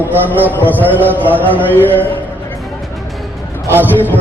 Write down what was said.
लोकांना बसायला जागा नाहीये अशी.